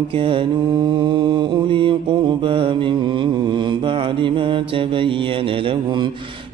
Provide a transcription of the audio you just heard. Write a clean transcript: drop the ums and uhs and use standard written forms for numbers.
كانوا أولي قربى من بعد ما تبين لهم.